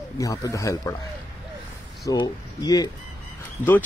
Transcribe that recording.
यहाँ पे घायल पड़ा है। सो ये दो।